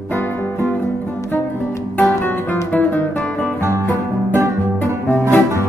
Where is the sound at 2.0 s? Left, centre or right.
Left.